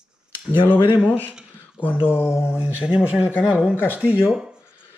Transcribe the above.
Ya lo veremos cuando enseñemos en el canal algún castillo.